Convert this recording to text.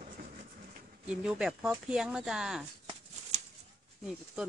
กินอยู่แบบพอเพียงเนาะจ้า นี่ต้น